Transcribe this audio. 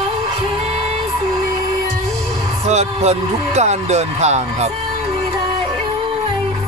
เพลิดเพลินทุกการเดินทางครับ Tell me that you wait.